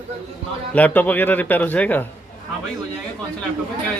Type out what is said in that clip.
Laptop वगैरह repair हो जाएगा? हाँ भाई हो जाएगा। कौन सा लैपटॉप है, क्या?